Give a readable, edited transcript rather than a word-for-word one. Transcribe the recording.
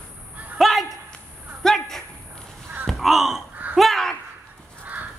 Back! Back! Back!